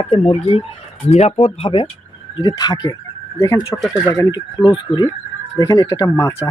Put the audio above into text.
মুরগি নিরাপদভাবে যদি থাকে, দেখেন ছোট্ট একটা জায়গা আমি একটু ক্লোজ করি, দেখেন এটা একটা মাচা।